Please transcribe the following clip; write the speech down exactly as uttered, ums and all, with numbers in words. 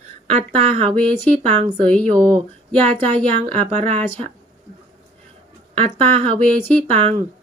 อัตตาหเวชิตังเสยโย ยาจายังอปราช อัตตาหเวชิตัง